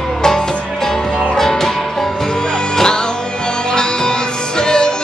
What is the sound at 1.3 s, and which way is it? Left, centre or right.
Music, centre.